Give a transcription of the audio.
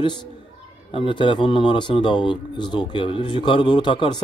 Hem de telefon numarasını daha hızlı okuyabiliriz. Yukarı doğru takarsak.